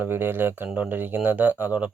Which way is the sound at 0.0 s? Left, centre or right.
Right.